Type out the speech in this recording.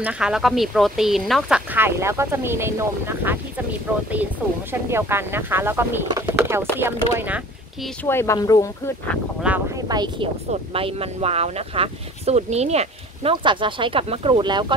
นะคะแล้วก็มีโปรตีนนอกจากไข่แล้วก็จะมีในนมนะคะที่จะมีโปรตีนสูงเช่นเดียวกันนะคะแล้วก็มีแคลเซียมด้วยนะที่ช่วยบำรุงพืชผักของเราให้ใบเขียวสดใบมันวาวนะคะสูตรนี้เนี่ยนอกจากจะใช้กับมะกรูดแล้วก็